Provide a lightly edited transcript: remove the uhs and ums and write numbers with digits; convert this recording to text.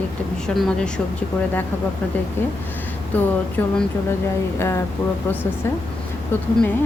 একটা ভীষণ মজার সবজি করে দেখাবো আপনাদেরকে। তো চলুন চলে যাই পুরো প্রসেসে। প্রথমে